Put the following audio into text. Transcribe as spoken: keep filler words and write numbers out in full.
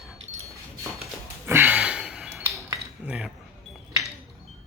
นี่ครับ